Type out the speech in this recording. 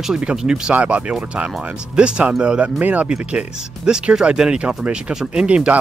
Becomes Noob Saibot in the older timelines. This time, though, that may not be the case. This character identity confirmation comes from in-game dialogue.